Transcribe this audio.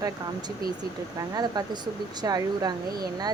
காமிச்சு பேசிகிட்டு இருக்கிறாங்க. அதை பார்த்து சுபிக்ஷா அழுகுறாங்க. ஏன்னா